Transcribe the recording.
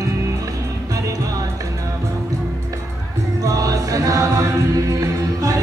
හරි වාසනාවන් වාසනාවන්.